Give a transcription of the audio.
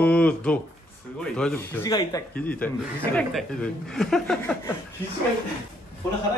どう？すごい。大丈夫？肘が痛い。肘痛い。肘が痛い。肘が痛い。これ。